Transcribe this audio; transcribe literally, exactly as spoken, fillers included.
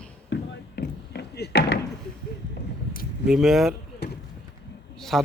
বিমের।